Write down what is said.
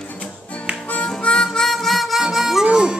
Woo!